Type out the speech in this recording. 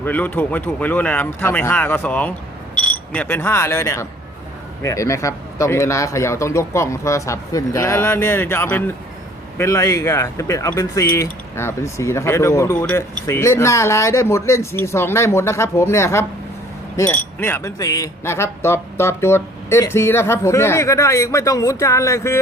ไม่รู้ถูกไม่ถูกไม่รู้นะ ถ้าไม่ห้าก็สองเนี่ยเป็นห้าเลยเนี่ย ครับ เนี่ย เห็นไหมครับ ต้องเวลาเขย่าต้องยกกล้องโทรศัพท์ขึ้นจะ แล้วเนี่ยจะเอาเป็นอะไรอีกอ่ะจะเป็นเอาเป็นสี่ เป็นสีนะครับ เดี๋ยวผมดูด้วยสี่ เล่นหน้าลายได้หมดเล่น4-2ได้หมดนะครับ ผมเนี่ยครับ เนี่ย เนี่ยเป็นสี่ นะครับ ตอบโจทย์ FC แล้วครับผมเนี่ย คือนี่ก็ได้อีกไม่ต้องหมุนจานเลยคือ